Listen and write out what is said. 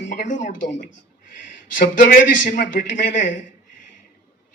ಸಿನಿಮಾಗಳನ್ನು ನೋಡ್ದವನಲ್ಲ. ಶಬ್ದವೇದಿ ಸಿನಿಮಾ ಬಿಟ್ಟ ಮೇಲೆ.